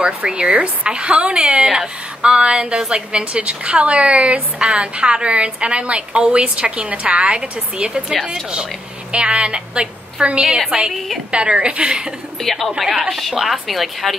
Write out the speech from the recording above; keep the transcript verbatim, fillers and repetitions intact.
For years. I hone in Yes. on those like vintage colors and patterns, and I'm like always checking the tag to see if it's vintage. Yes, totally. And like for me, And it's like maybe, better if it is. Yeah, oh my gosh. People ask me like, how do